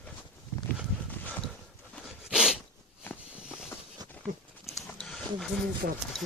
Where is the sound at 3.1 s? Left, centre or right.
Left.